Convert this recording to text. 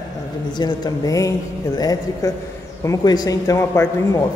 A veneziana também, elétrica. Vamos conhecer então a parte do imóvel.